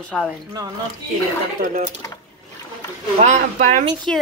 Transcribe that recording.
Saben. No, no tiene tanto olor. Para mí.